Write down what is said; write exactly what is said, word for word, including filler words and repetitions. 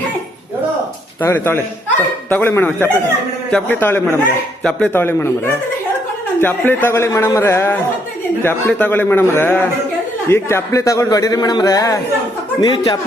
ತಗೊಳ್ಳಿ ತಗೊಳ್ಳಿ ತ- ತಗೊಳ್ಳಿ ಮೇಡಮ್, ಚಪ್ಪಲಿ ಚಪ್ಪಲಿ ತಗೊಳ್ಳಿ ಮೇಡಮ್, ಚಪ್ಪಲಿ ತಗೊಳ್ಳಿ ಮೇಡಮ್, ಚಪ್ಪಲಿ ತಗೊಳ್ಳಿ ಮೇಡಮ್, ಚಪ್ಪಲಿ ತಗೊಳ್ಳಿ ಮೇಡಮ್. ಈಗ ಚಪ್ಪಲಿ ತಗೊಂಡು ಹೊಡೀರಿ ಮೇಡಮ್. ನೀವು ಚಪ್ಪಲಿ.